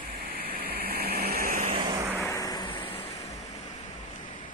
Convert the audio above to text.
(no speech)